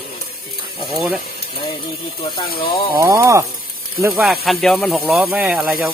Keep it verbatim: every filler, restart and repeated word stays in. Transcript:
โอ้โหเนี่ย ในนี่ที่ตัวตั้งล้อ อ๋อ นึกว่าคันเดียวมันหกล้อแม่อะไรจะ